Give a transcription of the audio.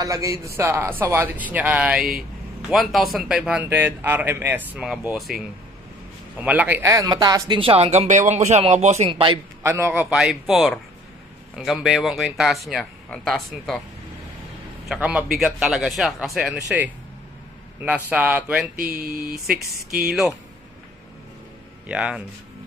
Lagay sa wattage niya ay 1,500 RMS mga bossing. So, malaki. Ayan, mataas din siya. Hanggang bewang ko siya mga bossing. 5, ano ako, 5'4". Hanggang bewang ko yung taas niya. Ang taas nito. Tsaka mabigat talaga siya kasi ano siya eh. Nasa 26 kilo. Yan.